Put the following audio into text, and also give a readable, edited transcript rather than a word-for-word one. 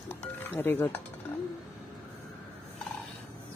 Very good.